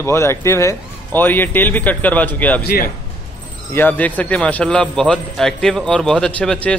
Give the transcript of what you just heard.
बहुत एक्टिव है और ये टेल भी कट करवा चुके हैं आप इसमें। ये आप देख सकते हैं माशाल्लाह बहुत एक्टिव और बहुत अच्छे बच्चे।